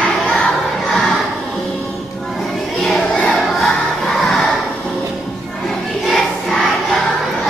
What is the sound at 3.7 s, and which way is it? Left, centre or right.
Crowd, centre.